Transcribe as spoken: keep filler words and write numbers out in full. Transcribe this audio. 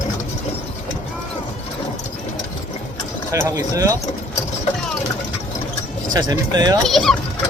잘 가고 있어요? 기차 재밌어요?